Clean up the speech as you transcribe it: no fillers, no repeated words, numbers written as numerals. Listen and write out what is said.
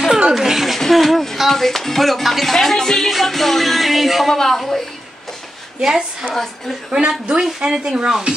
Sabi, ano, pakita Pero may silicone doon. Ay, pamabaho eh. Yes? We're not doing anything wrong.